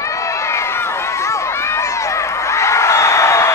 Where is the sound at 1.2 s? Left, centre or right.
Left.